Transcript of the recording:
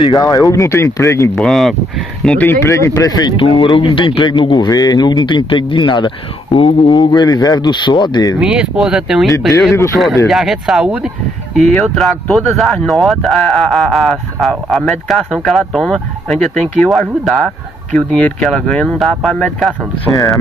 Ligar, Hugo não tem emprego em banco, não tem emprego em prefeitura, Hugo não tem emprego no governo, Hugo não tem emprego de nada. Hugo ele vive do suor dele. Minha esposa tem um emprego de Deus e do suor dele. De agente de saúde, e eu trago todas as notas, a medicação que ela toma, ainda tem que eu ajudar, que o dinheiro que ela ganha não dá para a medicação do Sim, é.